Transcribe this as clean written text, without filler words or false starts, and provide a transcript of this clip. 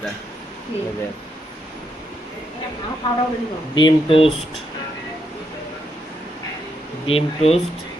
ডিম টোস্ট, ডিম টোস্ট।